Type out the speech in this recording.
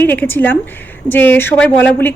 রেখেছিলাম যে সবাই বলা বলি।